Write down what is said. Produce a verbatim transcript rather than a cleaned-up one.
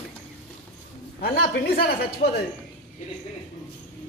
అన్న పిండి సార్ చచ్చిపోతుంది.